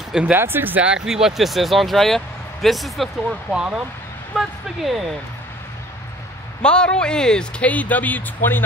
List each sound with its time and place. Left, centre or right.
0.3 s speech: right
0.8 s speech: centre
3.3 s speech: centre
6.6 s speech: centre